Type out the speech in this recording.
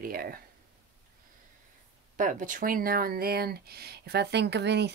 Video. But between now and then, if I think of anything.